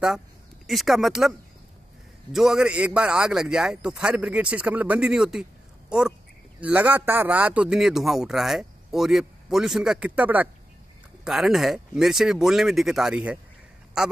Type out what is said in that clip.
इसका मतलब जो अगर एक बार आग लग जाए तो फायर ब्रिगेड से इसका मतलब बंद ही नहीं होती और लगातार रात और दिन ये धुआं उठ रहा है और ये पोल्यूशन का कितना बड़ा कारण है, मेरे से भी बोलने में दिक्कत आ रही है। अब।